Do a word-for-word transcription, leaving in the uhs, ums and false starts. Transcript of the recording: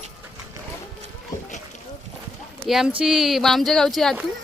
ही आमची आमच्या गावची आतू.